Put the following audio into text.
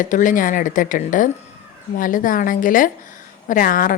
വെളുത്തുള്ളി ഞാൻ എടുത്തിട്ടുണ്ട്. വലുതാണെങ്കിൽ ഒരു 6.